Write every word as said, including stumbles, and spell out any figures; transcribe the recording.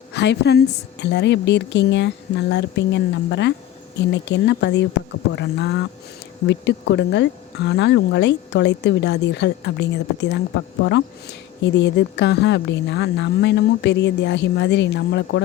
Hi friends, எல்லோரும் எப்படி இருக்கீங்க? நல்லா இருப்பீங்கன்னு நம்புகிறேன். இன்றைக்கி என்ன பதிவு பார்க்க போகிறோன்னா, விட்டு கொடுங்கள் ஆனால் உங்களை தொலைத்து விடாதீர்கள் அப்படிங்கிறத பற்றி தாங்க பார்க்க போகிறோம். இது எதற்காக அப்படின்னா, நம்ம என்னமோ பெரிய தியாகி மாதிரி நம்மளை கூட.